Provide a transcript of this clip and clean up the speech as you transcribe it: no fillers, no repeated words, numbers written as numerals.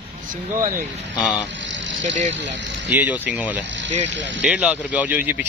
सिंगो वाले की? हाँ। इसका 1.5 लाख। ये जो सिंगों वाला है? 1.5 लाख। 1.5 लाख रुपया। और जो ये पीछे।